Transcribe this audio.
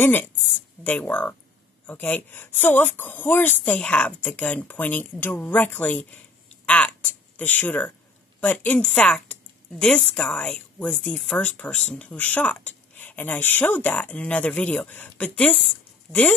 Minutes they were. Okay, so of course they have the gun pointing directly at the shooter. But in fact, this guy was the first person who shot. And I showed that in another video. But this